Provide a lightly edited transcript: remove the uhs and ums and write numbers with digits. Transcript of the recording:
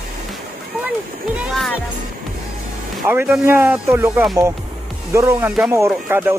Awiton nga tulo kamo, durungan kamo or kada